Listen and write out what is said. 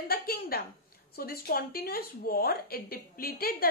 The kingdom. So this continuous war, it depleted the